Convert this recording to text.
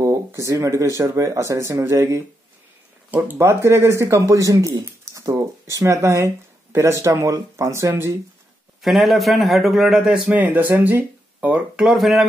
वो किसी भी मेडिकल स्टोर पे आसानी से मिल जाएगी। और बात करें अगर इसकी कंपोजिशन की, तो इसमें आता है paracetamol 500 mg, phenylephrine hydrochloride आता है इसमें 10 mg और क्लोरफेनिरामिन।